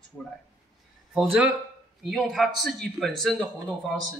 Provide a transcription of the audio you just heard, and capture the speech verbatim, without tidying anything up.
出来，否则你用它自己本身的活动方式。